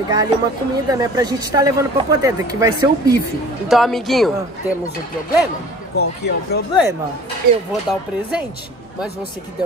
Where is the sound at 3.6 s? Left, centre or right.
Centre.